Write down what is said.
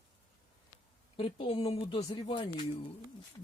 При повному дозріванні.